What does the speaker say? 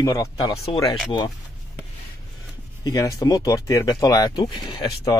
Kimaradtál a szórásból. Igen, ezt a motortérbe találtuk, ezt a